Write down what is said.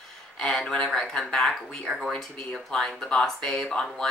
And whenever I come back, we are going to be applying the Boss Babe on one